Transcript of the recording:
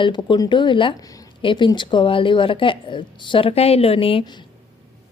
కలుపుకుంటూ ఇలా వేపించుకోవాలి. సొరకాయలోని.